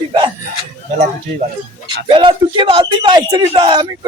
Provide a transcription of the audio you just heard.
বেলা দুটি বাজতে পারছি আমি।